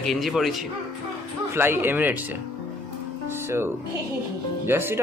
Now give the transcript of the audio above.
গেঞ্জি পরেছি fly এমিরেটসে। So just.